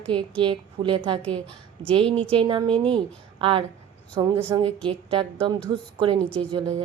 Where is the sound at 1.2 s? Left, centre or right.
Centre.